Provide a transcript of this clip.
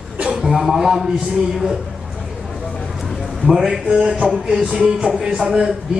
Tengah malam di sini juga. Mereka congkil sini, congkil sana di.